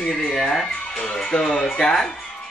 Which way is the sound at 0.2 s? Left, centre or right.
Centre.